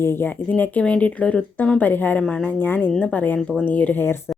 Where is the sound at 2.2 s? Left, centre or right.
Centre.